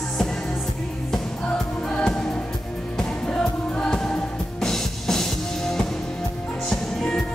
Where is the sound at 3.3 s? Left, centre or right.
Left.